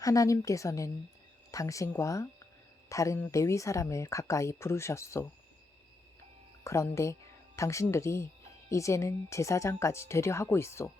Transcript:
하나님께서는 당신과 다른 레위 사람을 가까이 부르셨소. 그런데 당신들이 이제는 제사장까지 되려 하고 있소.